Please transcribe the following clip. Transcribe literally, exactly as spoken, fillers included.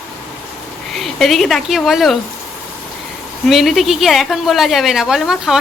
এদিকে তাকিয়ে বলো, মেনুতে কি কি এখন বলা যাবে না, বলো মা খাওয়া।